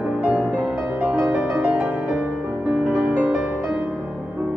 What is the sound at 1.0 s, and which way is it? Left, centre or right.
Music, centre.